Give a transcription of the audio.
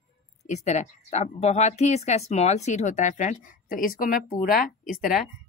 इस तरह। तो अब बहुत ही इसका स्मॉल सीड होता है फ्रेंड्स, तो इसको मैं पूरा इस तरह।